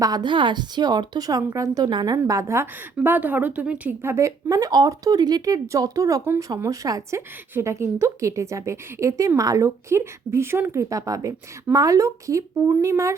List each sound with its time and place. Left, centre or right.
0.0 s speech: right
0.3 s speech: right
1.9 s speech: right
2.1 s a woman's voice: right
3.0 s a woman's voice: right
3.8 s a woman's voice: right
4.7 s speech: right
7.5 s a woman's voice: right